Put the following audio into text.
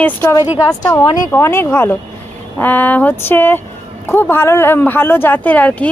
Strawberry গাছটা অনেক অনেক ভালো, হচ্ছে খুব ভালো ভালো জাতের আর কি।